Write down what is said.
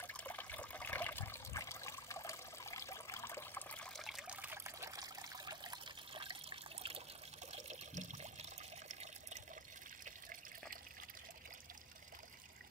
(no speech)